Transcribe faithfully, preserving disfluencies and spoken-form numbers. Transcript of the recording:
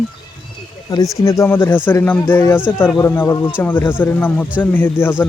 আর স্ক্রিনে তো আমাদের হ্যাচারির নাম দেওয়াই আছে, তারপর আমি আবার বলছি, আমাদের হ্যাচারির নাম হচ্ছে মেহেদি হাসান।